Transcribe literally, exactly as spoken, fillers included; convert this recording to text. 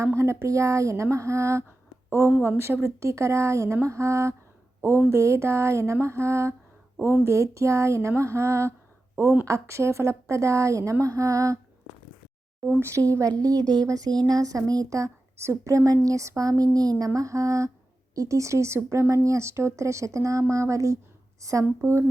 బ్రాహ్మణప్రియాయ నమః. ఓం వంశవృద్ధికరాయ నమః. ఓం వేదాయ నమః. ఓం వేద్యాయ నమః. ఓం అక్షయఫలప్రదాయ నమః. ఓం శ్రీ వల్లీ దేవసేనా సమేత సుబ్రహ్మణ్య స్వామినే నమః. ఇది శ్రీ సుబ్రహ్మణ్య అష్టోత్తర శతనామావళి సంపూర్ణ.